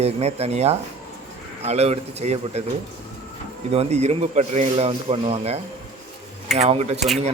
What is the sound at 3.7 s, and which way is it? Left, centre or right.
Speech, right.